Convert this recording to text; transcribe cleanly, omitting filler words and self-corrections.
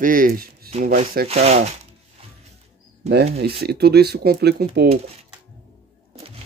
Verde, se não vai secar, né? E tudo isso complica um pouco.